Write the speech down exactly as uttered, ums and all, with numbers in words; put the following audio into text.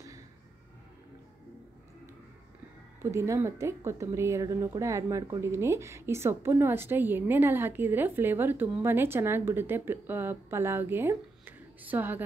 ಪುದೀನ ಮತ್ತು ಕೊತ್ತಂಬರಿ ಎರಡನ್ನೂ ಕೂಡ ಆ್ಯಡ್ ಮಾಡ್ಕೊಂಡಿದ್ದೀನಿ. ಈ ಸೊಪ್ಪನ್ನು ಅಷ್ಟೇ ಎಣ್ಣೆನಲ್ಲಿ ಹಾಕಿದರೆ ಫ್ಲೇವರ್ ತುಂಬಾ ಚೆನ್ನಾಗಿ ಬಿಡುತ್ತೆ ಪಲಾವ್ಗೆ. ಸೊ ಹಾಗಾಗಿ.